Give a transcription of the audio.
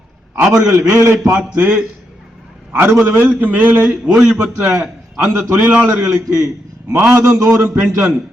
அவர்கள் வேலை பார்த்து 60 வயதுக்கு மேலே ஓய்வு பெற்ற அந்த தொழிலாளர்களுக்கு மாதந்தோறும் பென்ஷன்.